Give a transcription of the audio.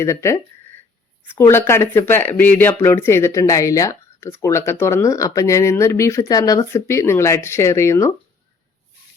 ചെയ്തിട്ട് സ്കൂളൊക്കെ അടച്ചപ്പോൾ video upload ചെയ്തിട്ടുണ്ടായില്ല. അപ്പോൾ സ്കൂളൊക്കെ തുറന്ന് അപ്പം ഞാൻ ഇന്നൊരു ബീഫ് അച്ചാറിന്റെ റെസിപ്പി നിങ്ങളായിട്ട് ഷെയർ ചെയ്യുന്നു.